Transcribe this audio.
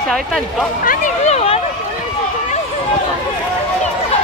했다니까? 아니 그거 맞아.